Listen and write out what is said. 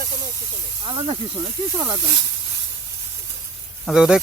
আলাদা কিছু না, কিছু আলাদা না। আচ্ছা, ওদের।